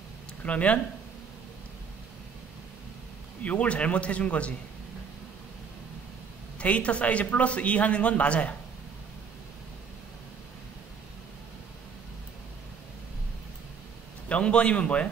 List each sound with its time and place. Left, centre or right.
0.4 s speech: left
3.4 s speech: left
6.6 s speech: left
14.3 s speech: centre